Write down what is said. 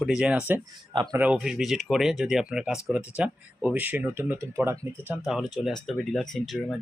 Design আছে। আপনারা office visit করে যদি আপনারা কাজ করাতে চান, অবশ্যই নতুন নতুন প্রোডাক্ট নিতে চান, তাহলে চলে আসতে হবে ডিলাক্স ইন্টেরিয়র।